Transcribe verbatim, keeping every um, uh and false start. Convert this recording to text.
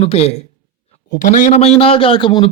మునుపే, ఉపనయనమైనా గాక మునుపే.